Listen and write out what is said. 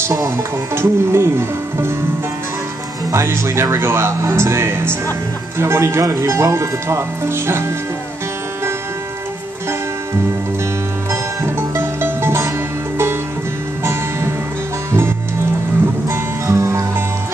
Song called Tune Mean. I usually never go out, and today it's... Yeah, when he got it, he welded the top.